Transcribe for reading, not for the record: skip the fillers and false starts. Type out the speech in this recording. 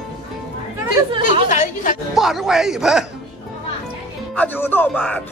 这鱼仔80块钱一盆，大酒倒满。